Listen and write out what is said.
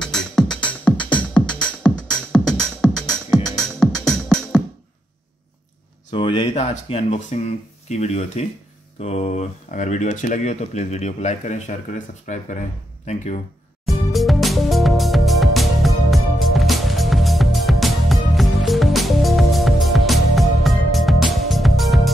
Okay, सो यही था आज की अनबॉक्सिंग की वीडियो थी। तो अगर वीडियो अच्छी लगी हो तो प्लीज़ वीडियो को लाइक करें, शेयर करें, सब्सक्राइब करें। Thank you.